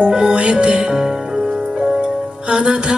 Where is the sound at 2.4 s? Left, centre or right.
Right.